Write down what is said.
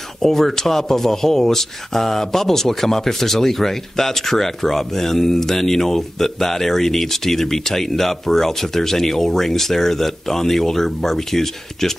Over top of a hose, bubbles will come up if there's a leak, right? That's correct, Rob. And then you know that that area needs to either be tightened up, or else if there's any O-rings there that on the older barbecues, just